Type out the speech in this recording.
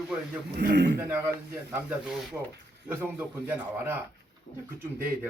그리고 이제 군대 나갈 이제 남자도 없고 여성도 군대 나와라. 이제 그쯤 돼야.